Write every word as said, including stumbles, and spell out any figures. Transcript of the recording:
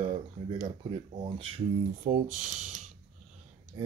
Uh, maybe I gotta put it on two volts.